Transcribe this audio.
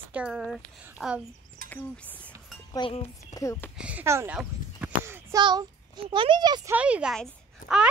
Of gooselings poop. I don't know. So let me just tell you guys, I